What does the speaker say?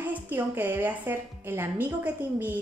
Gestión que debe hacer el amigo que te invita.